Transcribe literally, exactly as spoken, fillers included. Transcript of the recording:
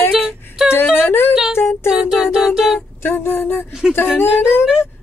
Dun, dun, dun, dun, dun, dun, dun, dun, dun, dun, dun, dun.